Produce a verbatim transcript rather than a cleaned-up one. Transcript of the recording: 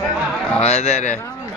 అదే రే.